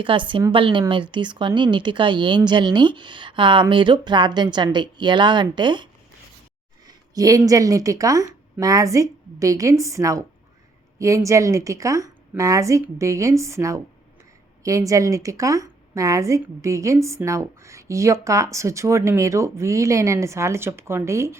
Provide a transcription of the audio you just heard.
సింబల్ని మీరు తీసుకొని నితికా ఏంజల్ని మీరు ప్రార్థించండి. ఎలాగంటే, Angel Nitika magic begins now, Angel Nitika magic begins now, Angel Nitika magic begins now. ఈ యొక్క స్విచ్ బోర్డ్ని మీరు వీలైనన్ని సార్లు చెప్పుకోండి.